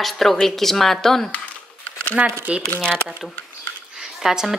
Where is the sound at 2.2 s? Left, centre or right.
Right.